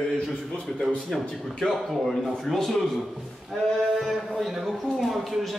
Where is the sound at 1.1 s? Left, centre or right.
Centre.